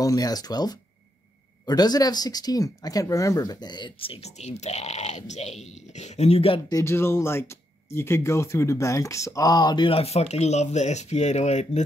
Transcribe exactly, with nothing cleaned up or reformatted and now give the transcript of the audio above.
Only has twelve. Or does it have sixteen? I can't remember, but it's sixteen tabs. Hey. And you got digital, like, you could go through the banks. Oh, dude, I fucking love the S P eight oh eight. And